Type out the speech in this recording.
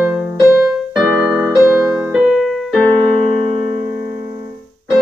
(no speech)